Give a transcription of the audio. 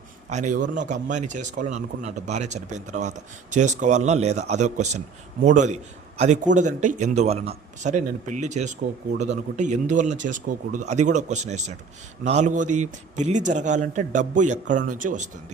ఆయన ఎవరినో ఒక అమ్మాయిని చేసుకోవాలని అనుకున్నాడు భార్య చనిపోయిన తర్వాత, చేసుకోవాలనా లేదా, అదొక క్వశ్చన్. మూడోది, అది కూడదంటే ఎందువలన? సరే నేను పెళ్లి చేసుకోకూడదు అనుకుంటే ఎందువలన చేసుకోకూడదు, అది కూడా ఒక క్వశ్చన్ వేస్తాడు. నాలుగోది, పెళ్లి జరగాలంటే డబ్బు ఎక్కడ నుంచి వస్తుంది?